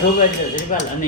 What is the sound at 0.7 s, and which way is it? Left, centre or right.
Speech, left.